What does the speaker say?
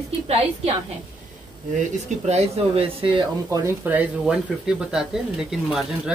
इसकी प्राइस क्या है? इसकी प्राइस वैसे हम कॉलिंग प्राइस 150 बताते हैं, लेकिन मार्जिन।